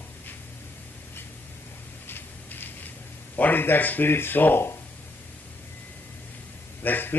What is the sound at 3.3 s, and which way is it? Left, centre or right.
Speech, left.